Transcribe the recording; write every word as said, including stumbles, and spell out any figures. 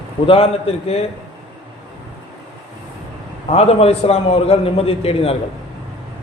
உதாரணத்திற்கு ஆதம் அலைஹிஸ்ஸலாம் அவர்கள் நிம்மதியை தேடினார்கள்.